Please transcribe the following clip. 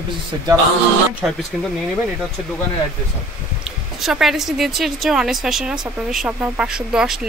Piece যারা 6 piece কিন্তু নিয়ে নেবেন। এটা হচ্ছে দোকানের অ্যাড্রেস। সব অ্যাড্রেসটি দিচ্ছি, এটা হচ্ছে অনেস্ট ফ্যাশন, আপনাদের শপ নম্বর 510।